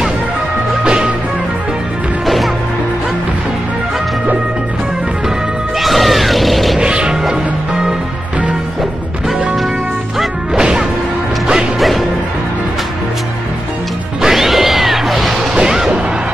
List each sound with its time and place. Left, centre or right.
0.8 s music: right
2.2 s music: centre
5.8 s a sound: centre
6.8 s music: right
10.5 s whack: centre
11.8 s music: centre
14.2 s music: centre
15.5 s smash: centre